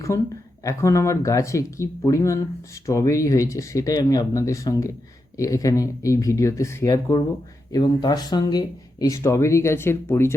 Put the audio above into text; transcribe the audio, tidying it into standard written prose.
দেখুন এখন আমার গাছে কি পরিমাণ স্ট্রবেরি হয়েছে সেটাই আমি আপনাদের সঙ্গে এখানে এই ভিডিওতে শেয়ার করব এবং তার সঙ্গে এই স্ট্রবেরি গাছের পরিচর্যা।